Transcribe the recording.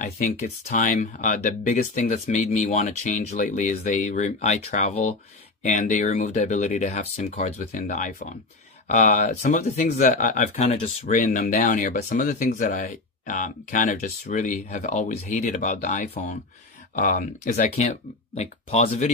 I think it's time. The biggest thing that's made me want to change lately is iTravel, and they removed the ability to have SIM cards within the iPhone. Some of the things that I've kind of just written them down here, but some of the things that I kind of just really have always hated about the iPhone is I can't like pause a video.